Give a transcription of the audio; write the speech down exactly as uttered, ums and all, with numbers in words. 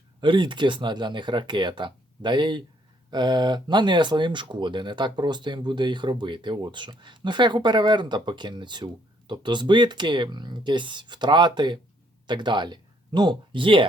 Рідкісна для них ракета. Да й е, нанесла їм шкоди, не так просто їм буде їх робити. От що. Ну, феху перевернута по кінцю. Тобто збитки, якісь втрати і так далі. Ну, є.